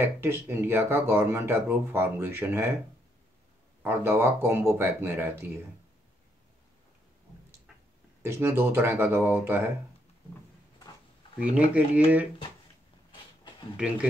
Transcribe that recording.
Practice India का government approved formulation है और दवा कॉम्बो पैक में रहती है। इसमें दो तरह का दवा होता है, पीने के लिए ड्रिंकिंग।